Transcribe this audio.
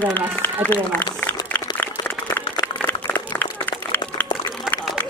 ざいます。ありがとうございます。